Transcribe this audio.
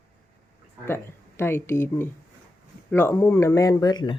ใต้ตีนนี่ เลาะมุมน่ะแม่นเบิดล่ะ